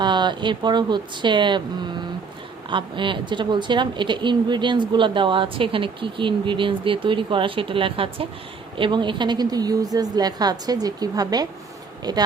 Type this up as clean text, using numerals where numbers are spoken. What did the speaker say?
এরপরে হচ্ছে যেটা বলছিলাম, এটা ইনগ্রিডিয়েন্টসগুলো দেওয়া আছে, এখানে কি কি ইনগ্রিডিয়েন্টস দিয়ে তৈরি করা সেটা লেখা আছে, এবং এখানে কিন্তু ইউজেস লেখা আছে যে কিভাবে এটা।